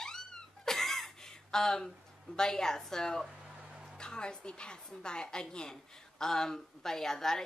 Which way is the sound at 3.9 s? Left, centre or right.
Centre.